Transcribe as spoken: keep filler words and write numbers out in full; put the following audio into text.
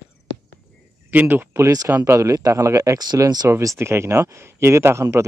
কিন্তু পুলিচ খান পৰা তুলি তাখান লগা এক্সেলেণ্ট ছাৰ্ভিচ দেখাই কিনা ইয়াতে তাখান পৰা।